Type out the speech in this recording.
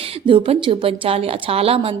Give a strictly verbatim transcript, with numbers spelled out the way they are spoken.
ధూపం చూపించాలి. చాలామంది.